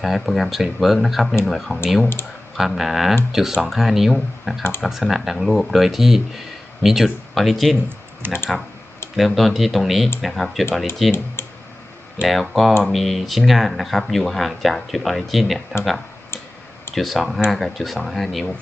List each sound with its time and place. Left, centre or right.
0.0 s speech: centre
8.2 s speech: right
9.1 s speech: centre
11.4 s tick: left
12.2 s speech: centre
16.9 s speech: centre